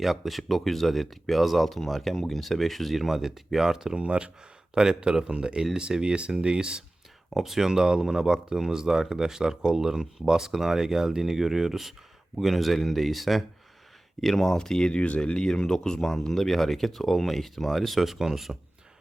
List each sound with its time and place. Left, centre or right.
0.0 s speech: centre
3.9 s speech: right
7.3 s speech: centre